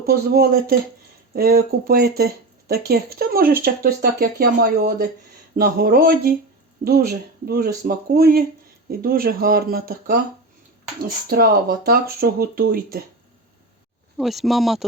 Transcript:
Дозволити купити таких. Це може ще хтось так, як я маю оде на городі. Дуже, дуже смакує і дуже гарна така страва. Так що готуйте. Ось мама тут.